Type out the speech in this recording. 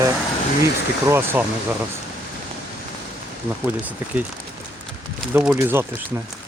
Львівські круасани зараз знаходяться, такий доволі затишне.